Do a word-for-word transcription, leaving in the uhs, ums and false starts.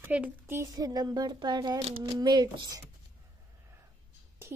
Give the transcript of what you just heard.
फिर तीसरे नंबर पर है मिर्च।